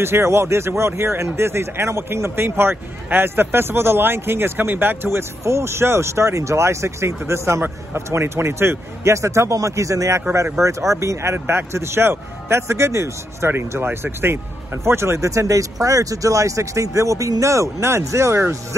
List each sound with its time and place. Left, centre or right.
0.0 s a man's voice: right
5.4 s a man's voice: right